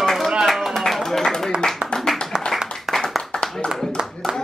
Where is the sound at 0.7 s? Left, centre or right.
Centre.